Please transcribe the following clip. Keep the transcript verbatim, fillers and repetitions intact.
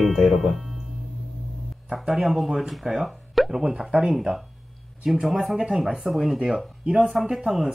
입니다, 여러분. 닭다리 한번 보여드릴까요? 여러분, 닭다리입니다. 지금 정말 삼계탕이 맛있어 보이는데요. 이런 삼계탕은